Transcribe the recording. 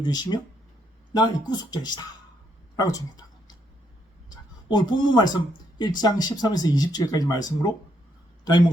주시며 나의 구속자이시다 라고 증언했다. 자, 오늘 본문 말씀 1장 13에서 20절까지 말씀으로 담임.